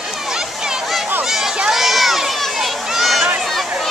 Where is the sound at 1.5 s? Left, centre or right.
Centre.